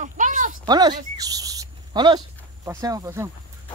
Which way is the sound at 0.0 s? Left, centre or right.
Right.